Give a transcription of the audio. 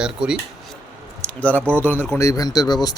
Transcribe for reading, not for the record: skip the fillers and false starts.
করি। যারা বড় ধরনের কোনো ইভেন্টের ব্যবস্থা।